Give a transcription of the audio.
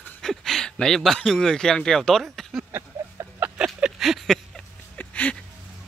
Nãy bao nhiêu người khen trèo tốt.